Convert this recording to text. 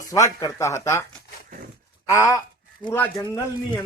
વસવાટ કરતા હતા. આ પૂરા જંગલની.